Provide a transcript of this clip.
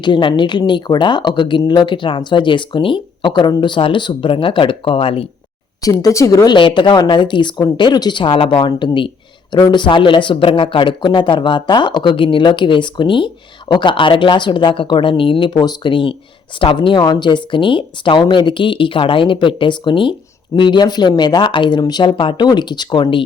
వీటిని అన్నిటిని కూడా ఒక గిన్నెలోకి ట్రాన్స్ఫర్ చేసుకుని ఒక 2 సార్లు శుభ్రంగా కడుక్కోవాలి. చింత చిగురు లేతగా ఉన్నది తీసుకుంటే రుచి చాలా బాగుంటుంది. 2 సార్లు ఇలా శుభ్రంగా కడుక్కున్న తర్వాత ఒక గిన్నెలోకి వేసుకుని ఒక అర గ్లాసుడు దాకా కూడా నీళ్ళని పోసుకుని స్టవ్ని ఆన్ చేసుకుని స్టవ్ మీదకి ఈ కడాయిని పెట్టేసుకుని మీడియం ఫ్లేమ్ మీద 5 నిమిషాల పాటు ఉడికించుకోండి.